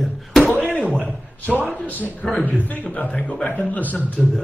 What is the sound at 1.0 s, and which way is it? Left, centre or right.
A man's voice, left.